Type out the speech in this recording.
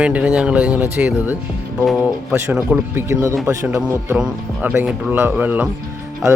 വേണ്ടിയാണ് ഞങ്ങൾ ഇങ്ങനെ ചെയ്തത്. അപ്പോൾ പശുവിനെ കുളിപ്പിക്കുന്നതും പശുവിന്റെ മൂത്രം അടങ്ങിയിട്ടുള്ള വെള്ളം അത്.